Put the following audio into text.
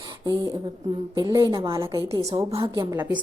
పెళ్ళైన వాళ్ళకైతే సౌభాగ్యం లభిస్తుంది.